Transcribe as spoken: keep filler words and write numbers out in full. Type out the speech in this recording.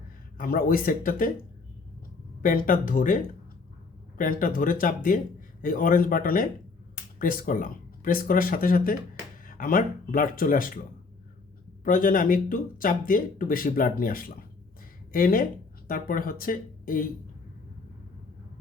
আমরা ওই সাইডটাতে পেনটা ধরে পেনটা ধরে চাপ দিয়ে এই অরেঞ্জ বাটনে প্রেস করলাম। প্রেস করার সাথে সাথে আমার ব্লাড চলে আসলো। প্রয়োজনে আমি একটু চাপ দিয়ে একটু বেশি ব্লাড নিয়ে আসলাম, এনে তারপরে হচ্ছে এই।